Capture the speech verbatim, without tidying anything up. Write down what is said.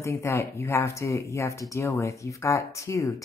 That you have to you have to deal with. You've got two.